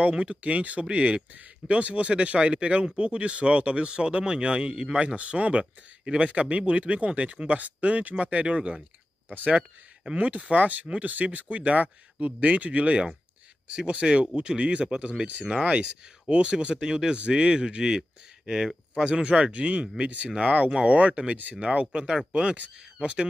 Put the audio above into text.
Muito quente sobre ele. Então, se você deixar ele pegar um pouco de sol, talvez o sol da manhã e mais na sombra, ele vai ficar bem bonito, bem contente, com bastante matéria orgânica, tá certo? É muito fácil, muito simples cuidar do dente de leão. Se você utiliza plantas medicinais ou se você tem o desejo de fazer um jardim medicinal, uma horta medicinal, plantar PANCs, nós temos